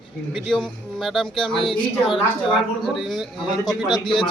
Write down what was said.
BDO ম্যাডামকে আমি আমার কপিটা দিয়েছি।